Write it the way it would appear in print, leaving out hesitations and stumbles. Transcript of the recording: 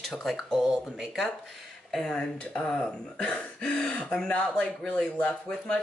Took like all the makeup, and I'm not like really left with much.